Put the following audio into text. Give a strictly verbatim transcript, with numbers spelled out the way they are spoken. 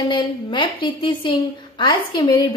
Channel. मैं प्रीति सिंह आज के मेरे।